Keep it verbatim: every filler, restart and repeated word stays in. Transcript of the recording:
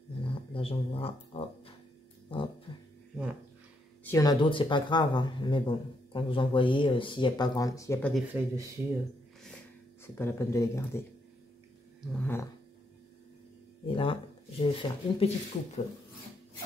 Voilà, là j'envoie, hop, hop, voilà. S'il y en a d'autres, c'est pas grave, hein, mais bon, quand vous envoyez, euh, s'il n'y a pas grand, s'il n'y a pas des feuilles dessus, euh, c'est pas la peine de les garder. Voilà. Et là, je vais faire une petite coupe.